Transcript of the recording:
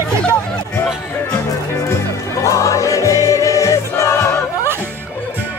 All you need is love.